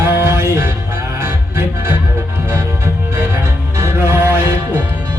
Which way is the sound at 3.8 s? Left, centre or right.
Right.